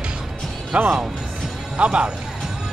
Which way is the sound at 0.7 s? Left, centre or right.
Right.